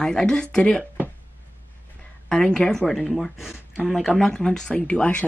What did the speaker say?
Eyes. I just did it. I didn't care for it anymore. I'm like, I'm not gonna just like do eyeshadow.